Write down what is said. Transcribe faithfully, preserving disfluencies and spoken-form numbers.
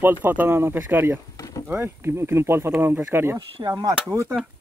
Pode faltar na, na pescaria. Oi? Que, que não pode faltar na pescaria. Oxe, a matuta.